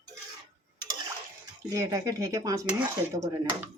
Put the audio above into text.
দিয়ে এটাকে ঢেকে 5 মিনিট সেদ্ধ করে নেব।